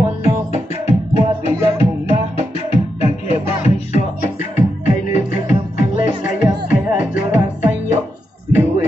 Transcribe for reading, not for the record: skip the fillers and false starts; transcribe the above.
No kwa biya khongma tangkhe ba haisro thainoi phaitham ang le saya phaiha jora sayo.